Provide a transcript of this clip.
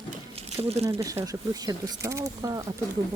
Це буде не дешевше, плюс ще доставка, а тут ви